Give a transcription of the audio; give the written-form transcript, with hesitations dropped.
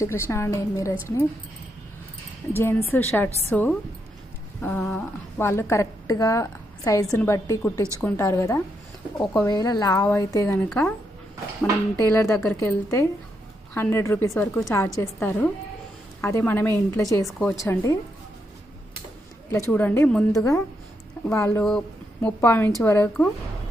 శ్రీకృష్ణ, నేను మీ Rajani. Gents shirts వాళ్ళు కరెక్ట్గా సైజుని బట్టి కుట్టించుకుంటారు కదా. ఒకవేళ లావ్ అయితే కనుక మనం టైలర్ దగ్గరికి వెళ్తే 100 రూపీస్ వరకు ఛార్జ్ చేస్తారు. అదే మనమే ఇంట్లో చేసుకోవచ్చండి. ఇట్లా చూడండి, ముందుగా వాళ్ళు 30 ఇంచు వరకు.